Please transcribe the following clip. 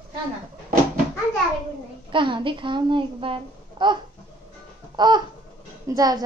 कहाँ? हम जा रहे हैं घूमने। कहाँ? दिखाओ ना एक बार। ओह ओह, जाओ जाओ।